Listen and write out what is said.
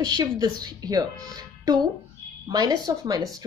Shift this here. 2 minus of minus 2.